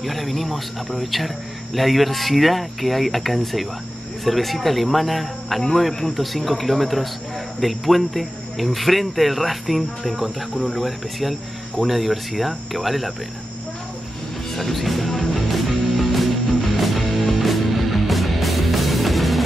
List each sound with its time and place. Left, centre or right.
0.0 s a man's voice: centre
14.5 s music: centre